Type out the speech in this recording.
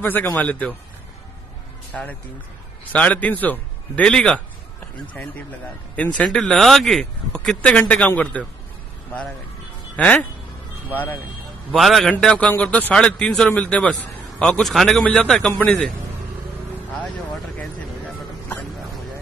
पैसा कमा लेते हो? 350। 350 डेली का? इंसेंटिव लगा के। इंसेंटिव लगा के। और कितने घंटे काम करते हो? 12 घंटे। हैं? 12 घंटे। 12 घंटे आप काम करते हो, 350 रुपये मिलते हैं बस। और कुछ खाने को मिल जाता है कंपनी से? हाँ, जो ऑर्डर कैंसिल हो जाए, बटर चिकन का हो जाए।